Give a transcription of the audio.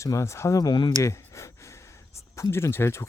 하지만 사서 먹는 게 품질은 제일 좋.